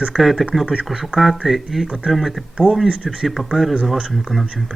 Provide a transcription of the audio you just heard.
Натискаєте кнопочку "Шукати" і отримаєте повністю всі папери за вашим виконавчим.